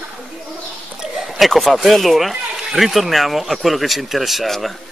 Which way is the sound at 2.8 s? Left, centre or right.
Centre.